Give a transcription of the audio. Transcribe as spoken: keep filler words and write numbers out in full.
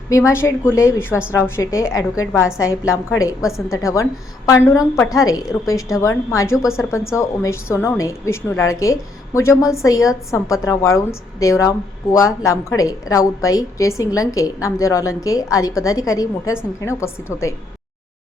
भीमाशेठ Ghule, Vishwasrao Shete, advocate Balasaheb Lamkhade, वसंत ढवण, पांडुरंग पठारे, रुपेश ढवण, माजी उपसरपंच उमेश सोनवणे, विष्णू लाळके, मुजम्मल सय्यद, संपतराव वाळुंज, देवराम बुवा लामखडे, राऊतबाई, जयसिंग लंके, नामदेवराव लंके आदी पदाधिकारी मोठ्या संख्येने उपस्थित होते.